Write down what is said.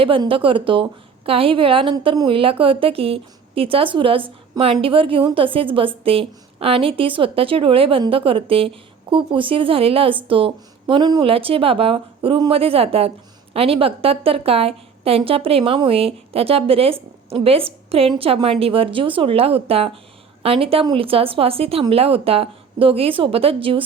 बंद करतो. काही वेळानंतर मुलीला कळतं की तिचा सूरज मांडीवर घेऊन तसेच बसते आणि ती स्वतःचे डोळे बंद करते. खूप उशीर झालेला असतो म्हणून मुलाचे बाबा रूममध्ये जातात आणि बघतात तर काय, त्यांच्या प्रेमामुळे त्याच्या बेस्ट फ्रेंडच्या मांडीवर जीव सोडला होता आणि त्या मुलीचा श्वासही थांबला होता. दोघेही सोबतच जीव.